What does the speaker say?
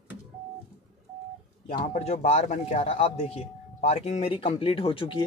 यहाँ पर जो बार बन के आ रहा है, आप देखिए पार्किंग मेरी कंप्लीट हो चुकी है।